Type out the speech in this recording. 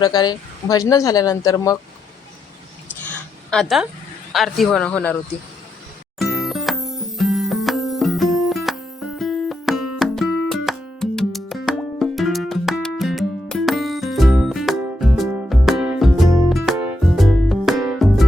प्रकारे भजनं झाल्यानंतर मग आता आरती होणार होती.